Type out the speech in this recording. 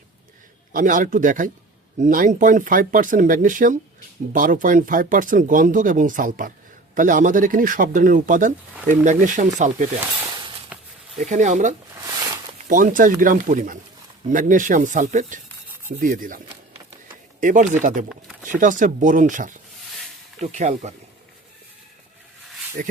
আমি আরেকটু দেখাই, 9.5% ম্যাগনেসিয়াম, 12.5% গন্ধক এবং সালফার। তাহলে আমাদের এখানে সব ধরনের উপাদান এই ম্যাগনেসিয়াম সালফেটে আছে। এখানে আমরা 50 গ্রাম পরিমাণ ম্যাগনেসিয়াম সালফেট দিয়ে দিলাম। এবার যেটা দেব সেটা হচ্ছে বোরন সার। একটু খেয়াল করেন।